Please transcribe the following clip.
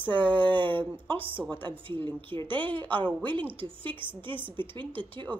Also what I'm feeling here. They are willing to fix this between the two of